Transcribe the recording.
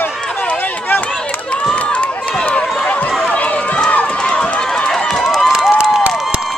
Come on, there you go.